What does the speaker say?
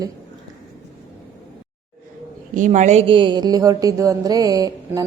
ಈ ಮಳೆಗೆ ಎಲ್ಲಿ ಹೊರಟಿದ್ದು ಅಂದರೆ.